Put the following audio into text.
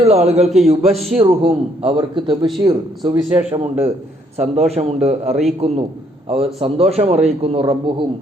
ആളുകൾക്ക് യുബശിറുഹും, അവർക്ക് തബ്ശീർ, സുവിശേഷമുണ്ട്, സന്തോഷമുണ്ട്, അറിയിക്കുന്നു, അവർ സന്തോഷം അറിയിക്കുന്നു. റബ്ബുഹും,